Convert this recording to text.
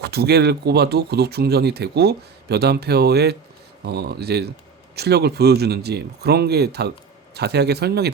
두 개를 꼽아도 고속 충전이 되고 몇 암페어의 이제 출력을 보여주는지 뭐 그런 게 다 자세하게 설명이.